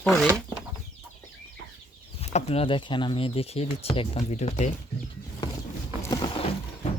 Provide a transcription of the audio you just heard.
পরে আপনারা দেখেন, আমি দেখিয়ে দিচ্ছি একদম ভিডিওতে।